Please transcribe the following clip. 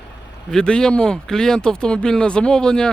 Віддаємо клієнту автомобіль на замовлення.